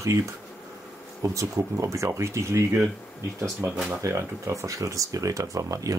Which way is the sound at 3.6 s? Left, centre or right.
Right.